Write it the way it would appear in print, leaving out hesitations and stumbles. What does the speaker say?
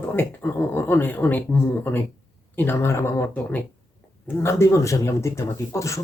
অনেক অনেক অনেক অনেক আমার তো অনেক নামদামি মানুষ। আমি দেখতাম আর কি কত।